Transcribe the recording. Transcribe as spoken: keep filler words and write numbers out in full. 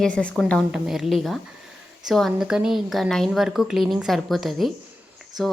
చేసేసుకుంటూ ఉంటాం ఎర్లీగా. సో అందుకని ఇంకా నైన్ వరకు క్లీనింగ్ సరిపోతుంది. సో.